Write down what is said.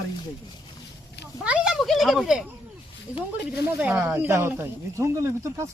বাড়ি যাবো কি লেগে ভিতরে? এই জঙ্গলের ভিতরে মজা তুমি জানো হ্যাঁ, দেখো তাই এই জঙ্গলের ভিতর কাজ।